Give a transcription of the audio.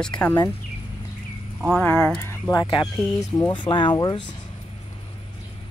Coming on our black eyed peas, more flowers.